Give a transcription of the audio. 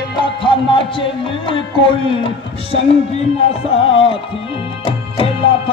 चेला था ना चेली कोई संगी न साथी, चेला था।